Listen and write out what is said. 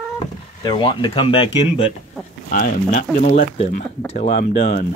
They're wanting to come back in, but I am not going to let them until I'm done.